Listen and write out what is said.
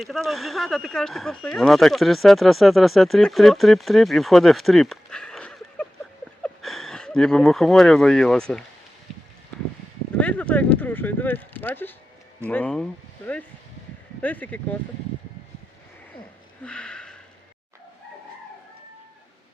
Я казала обрізати, а ти кажеш, тако стояти. Вона так трясе, трясе, трясе, тріп, тріп, тріп, тріп і входить в тріп. Ніби мухоморів наїлася. Дивись на то, як витрушує, дивись, бачиш? Ну. Дивись. Дивись, які коси.